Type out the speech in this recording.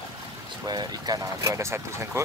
Supaya ikan tu ada satu sangkut.